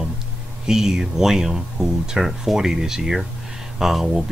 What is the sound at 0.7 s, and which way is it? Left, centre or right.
Speech, centre.